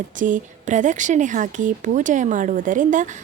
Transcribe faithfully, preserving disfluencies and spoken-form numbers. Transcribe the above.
ಹಚ್ಚಿ ಪ್ರದಕ್ಷಿಣೆ ಹಾಕಿ ಪೂಜೆ ಮಾಡುವುದರಿಂದ.